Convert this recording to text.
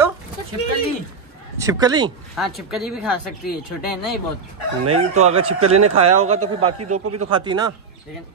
छिपकली। छिपकली? हाँ, छिपकली भी खा सकती है, छोटे हैं ना ये बहुत। नहीं तो अगर छिपकली ने खाया होगा तो फिर बाकी दो को भी तो खाती ना। लेकिन।